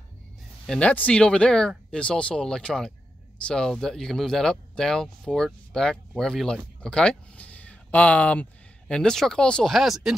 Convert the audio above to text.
And that seat over there is also electronic. So that you can move that up, down, forward, back, wherever you like, okay? And this truck also has